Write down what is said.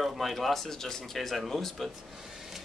Of my glasses just in case I lose, but.